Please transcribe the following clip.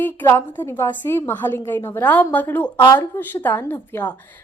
ಗ್ರಾಮದ ನಿವಾಸಿ ಮಹಾಲಿಂಗಯ್ಯನವರ ಮಗಳು 6 ವರ್ಷದ ನವ್ಯ.